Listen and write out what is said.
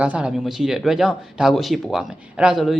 ကစတာမျိုးမရှိတဲ့အတွက်ကြောင့်ဒါကိုအရှေ့ပို့ရမယ်အဲ့ဒါဆိုလို့။